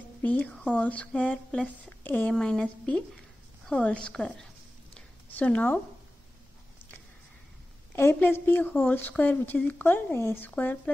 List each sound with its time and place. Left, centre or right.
0.2 s speech: centre
4.9 s a sound: centre
7.9 s a woman's voice: centre